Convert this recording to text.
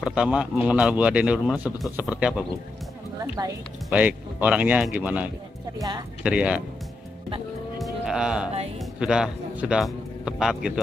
Pertama mengenal Bu Ade Nurma seperti apa, Bu? Alhamdulillah baik. Baik, orangnya gimana? Ceria. Ceria. Baik. Sudah tepat gitu.